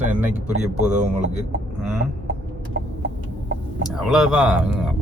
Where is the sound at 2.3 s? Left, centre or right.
Right.